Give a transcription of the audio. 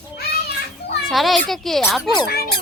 সারা, এটা কে? আপু?